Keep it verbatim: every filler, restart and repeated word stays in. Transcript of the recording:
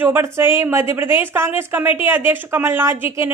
जोबट से मध्य प्रदेश कांग्रेस कमेटी अध्यक्ष कमलनाथ जी के।